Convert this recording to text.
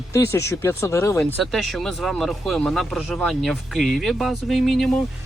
1500 гривень – це те, що ми з вами рахуємо на проживання в Києві, базовий мінімум.